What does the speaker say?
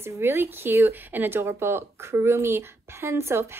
It's really cute and adorable Kuromi pencil.